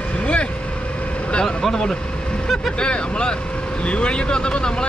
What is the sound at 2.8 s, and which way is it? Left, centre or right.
Speech, left.